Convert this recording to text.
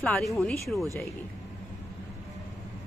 Flowering होनी शुरू हो जाएगी।